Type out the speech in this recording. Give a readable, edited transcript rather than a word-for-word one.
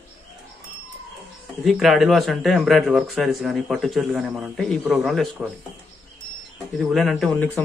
ఇది cradle wash అంటే embroidery work saris కానీ పట్టు చీరలు కానీ ఏమైనా ఉంటే ఈ ప్రోగ్రాంలో వేసుకోవాలి. ఇది ఉలెన్ అంటే ఉన్నికి.